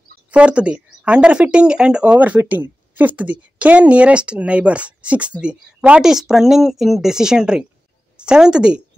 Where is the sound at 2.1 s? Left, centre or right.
Right.